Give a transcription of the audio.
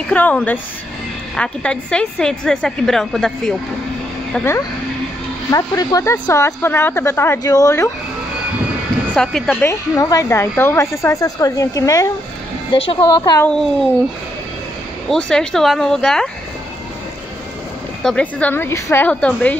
Micro-ondas. Aqui tá de 600 esse aqui branco da Filco. Tá vendo? Mas por enquanto é só. As panelas também eu tava de olho. Só que também não vai dar. Então vai ser só essas coisinhas aqui mesmo. Deixa eu colocar o cesto lá no lugar. Tô precisando de ferro também.